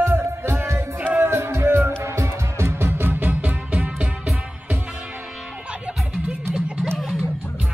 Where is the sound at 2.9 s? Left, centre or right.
Right.